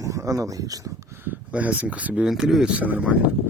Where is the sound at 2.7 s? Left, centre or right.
Right.